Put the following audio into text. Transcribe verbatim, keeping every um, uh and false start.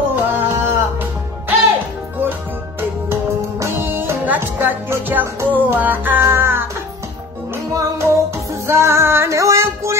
Ojjudde bulungi nga kikajjo kya ggowa, olumwanga okusuza newenkule.